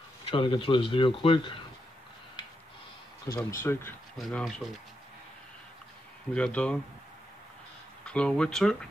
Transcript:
I'm trying to get through this video quick because I'm sick right now. So we got the Clawitzer.